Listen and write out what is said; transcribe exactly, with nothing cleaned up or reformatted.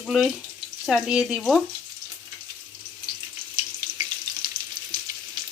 এগুলোই চালিয়ে দিব।